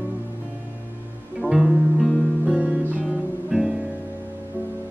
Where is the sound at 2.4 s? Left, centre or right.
Centre.